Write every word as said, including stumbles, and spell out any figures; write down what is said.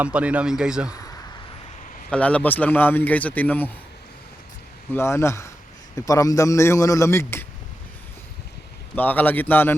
Company namin, guys, oh. Kalalabas lang namin, guys, oh, tingnan mo. Wala na. Nagparamdam na yung ano, lamig. Baka kalagitnaan ng